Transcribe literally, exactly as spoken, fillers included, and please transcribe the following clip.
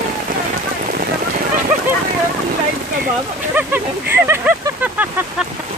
Live ka ba?